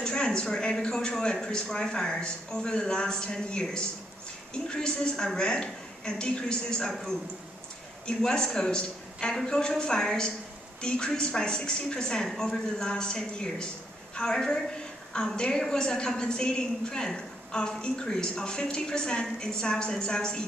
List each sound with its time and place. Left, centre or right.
0.0 s a woman's voice: centre
8.2 s a woman's voice: centre